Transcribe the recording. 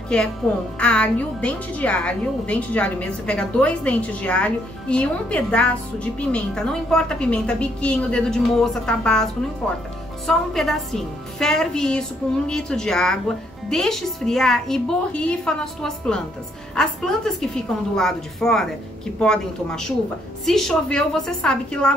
Que é com alho, dente de alho, o dente de alho mesmo, você pega 2 dentes de alho e um pedaço de pimenta, não importa a pimenta, biquinho, dedo de moça, tabasco, não importa, só um pedacinho. Ferve isso com 1 litro de água, deixa esfriar e borrifa nas tuas plantas. As plantas que ficam do lado de fora, que podem tomar chuva, se choveu, você sabe que